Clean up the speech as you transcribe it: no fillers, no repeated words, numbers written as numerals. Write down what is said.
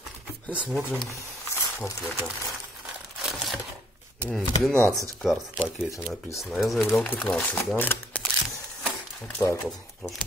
И смотрим пакеты. 12 карт в пакете написано. Я заявлял 15, да? Вот так вот. Прошу.